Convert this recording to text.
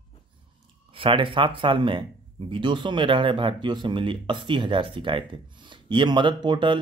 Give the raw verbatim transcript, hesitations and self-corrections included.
साढ़े सात साल में विदेशों में रह रहे भारतीयों से मिली अस्सी हज़ार शिकायतें। ये मदद पोर्टल।